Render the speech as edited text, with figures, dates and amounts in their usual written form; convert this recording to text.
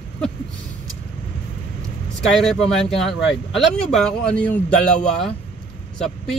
Sky Repo Man Cannot Ride. Alam nyo ba kung ano yung dalawa sa